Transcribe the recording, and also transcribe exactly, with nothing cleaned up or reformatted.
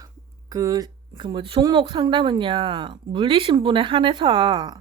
그, 그 뭐지, 종목 상담은요, 물리신 분에 한해서.